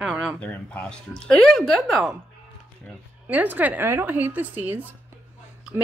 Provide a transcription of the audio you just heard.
I don't know. They're imposters. It is good though. Yeah. It is good, and I don't hate the seeds.